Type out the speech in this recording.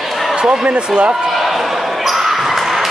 12 minutes left.